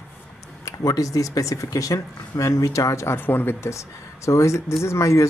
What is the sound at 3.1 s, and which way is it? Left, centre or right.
Speech, left.